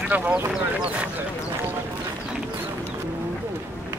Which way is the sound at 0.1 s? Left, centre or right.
Right.